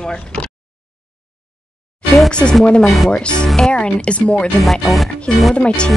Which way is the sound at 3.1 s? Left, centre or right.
Left.